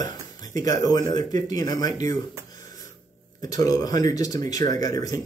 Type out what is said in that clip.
I think I owe another 50, and I might do a total of 100 just to make sure I got everything.